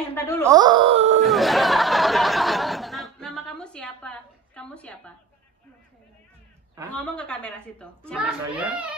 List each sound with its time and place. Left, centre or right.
0.1 s speech: centre
0.4 s speech: centre
1.2 s a sound: centre
6.9 s a child's voice: centre